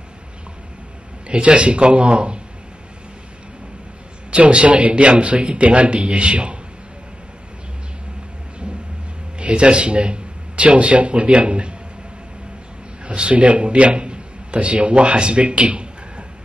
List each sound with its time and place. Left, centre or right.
1.2 s a man's voice: right
4.3 s a man's voice: right
9.4 s speech: right
11.3 s a sound: right
13.0 s a man's voice: right